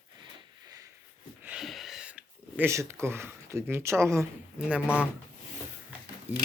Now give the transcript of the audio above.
Більше такого тут нічого нема.